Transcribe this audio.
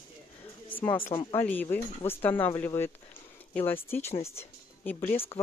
С маслом оливы восстанавливает эластичность и блеск.